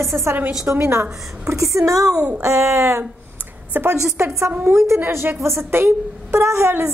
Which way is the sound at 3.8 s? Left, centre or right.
Right.